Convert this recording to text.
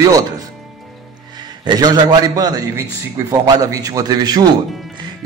Outras. Região Jaguaribana, de 25 informada, 21 teve chuva.